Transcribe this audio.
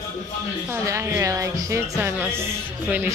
Oh, I like shit, so I must finish.